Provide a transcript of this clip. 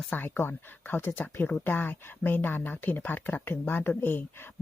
สัยก่อนเขาจะจับพิรุธได้ ไม่นานนักธินภัทรกลับถึงบ้านตนเอง